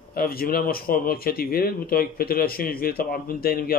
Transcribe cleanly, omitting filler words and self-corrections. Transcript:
Ev cimle me ji xwe ketî vêrê bi tawek petrol şên ji vêrê taban bin deynim.